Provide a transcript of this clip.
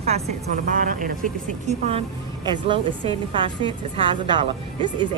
5 cents on the bottom and a 50-cent coupon, as low as 75 cents, as high as $1. This is